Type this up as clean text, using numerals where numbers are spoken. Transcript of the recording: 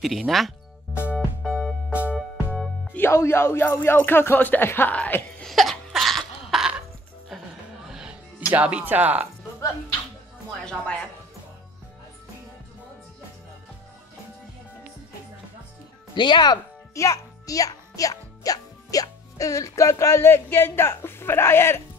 Tri, ne? Yo, yo, yo, yo, kako ste, haj! Žabica. Moja žaba je. Liam, ja, ja, ja, ja, ja, kaka legenda, frajer.